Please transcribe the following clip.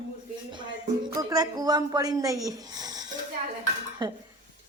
કોકરા કુવામાં પડીને નહીં. ચાલે.